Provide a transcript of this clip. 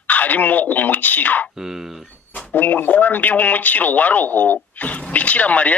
Harimo umukiro. Umugambi w'umukiro wa roho Bikira Mariya.